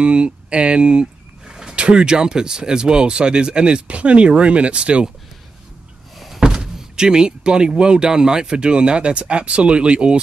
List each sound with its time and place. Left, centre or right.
0.0 s speech: right
1.5 s bird: right
1.8 s speech: right
6.1 s door: centre
6.4 s speech: right